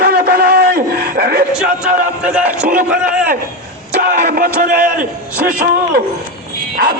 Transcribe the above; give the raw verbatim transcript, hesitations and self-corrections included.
জনতা নয়, রিক্সা চালক থেকে শুরু করে চার বছরের শিশু।